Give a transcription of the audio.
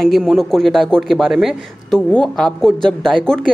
monocot या dicot के बारे में, तो वो आपको जब डायकोट के